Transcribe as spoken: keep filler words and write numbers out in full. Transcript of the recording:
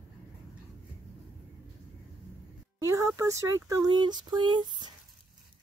Can you help us rake the leaves, please?